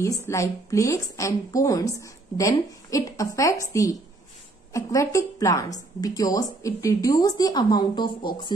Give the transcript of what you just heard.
Like lakes and ponds, then it affects the aquatic plants because it reduces the amount of oxygen.